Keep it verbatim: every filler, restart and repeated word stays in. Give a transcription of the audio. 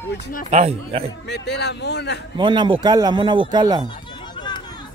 Ay, ay. Mete la mona. Mona, buscarla, mona, buscarla.